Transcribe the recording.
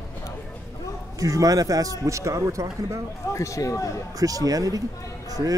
Do you mind if I ask which God we're talking about? Christianity, yeah. Christianity?